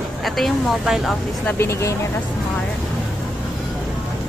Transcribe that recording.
Ito yung mobile office na binigay ni Smart.